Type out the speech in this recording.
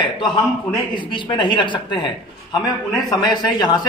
तो हम उन्हें इस बीच में नहीं रख सकते हैं, हमें उन्हें समय से यहाँ से।